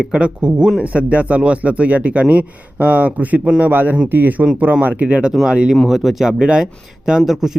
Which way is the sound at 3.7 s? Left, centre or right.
Right.